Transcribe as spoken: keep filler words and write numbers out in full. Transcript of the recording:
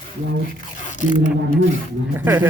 เรามีรางวัลให้นะครับ